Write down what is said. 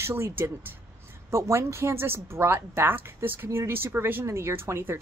Actually didn't. But when Kansas brought back this community supervision in the year 2013,